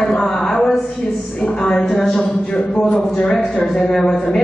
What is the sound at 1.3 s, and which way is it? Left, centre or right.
A man's voice, centre.